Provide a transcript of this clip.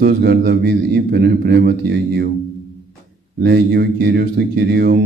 Αυτός γαρ Δαβίδ είπεν εν πνεύματι Αγίω: Λέγει ο Κύριος τω Κυρίω.